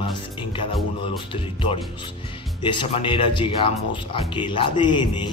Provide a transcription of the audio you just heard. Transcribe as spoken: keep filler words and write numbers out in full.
En cada uno de los territorios. De esa manera llegamos a que el A D N.